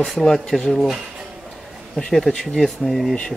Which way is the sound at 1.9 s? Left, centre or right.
Centre.